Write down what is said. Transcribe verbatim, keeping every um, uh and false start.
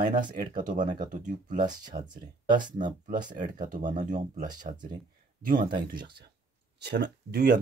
Minus eight का तो बना का तो दियो प्लस छाजरे, प्लस ना प्लस एट का तो बना दियो प्लस छाजरे दियो आता itu jakcha छन दियो।